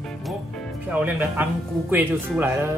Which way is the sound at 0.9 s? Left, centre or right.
Centre.